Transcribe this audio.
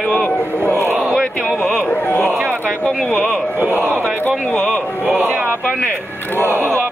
无？副会长有无？正大公有无？副大公有无？正阿班的，副阿。